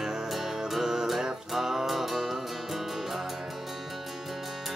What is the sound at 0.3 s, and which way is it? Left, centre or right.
Music, centre.